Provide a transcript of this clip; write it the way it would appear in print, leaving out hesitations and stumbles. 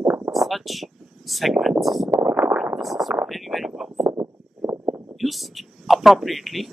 such segments. And this is very, very powerful. Used appropriately,